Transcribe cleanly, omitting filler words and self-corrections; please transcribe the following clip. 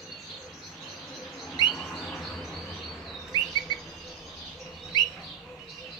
(no speech)